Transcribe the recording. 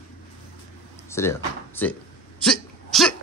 Sit down. Sit. Sit. Sit.